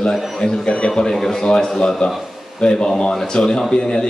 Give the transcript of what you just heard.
Ei sillä kerkeä pari kerrosta laista laittaa veivaamaan. Et se on ihan pieniä.